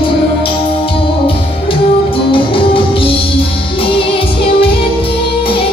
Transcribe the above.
รู้ถูกรู้ผิดมีชีวิตที่